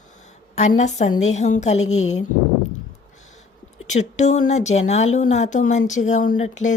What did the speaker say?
అన్న సందేహం కలిగి, చుట్టూ ఉన్న జనాలు నాతో మంచిగా ఉండట్లేదు.